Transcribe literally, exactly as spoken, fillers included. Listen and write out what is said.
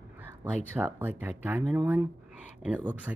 Lights up like that diamond one, and it looks like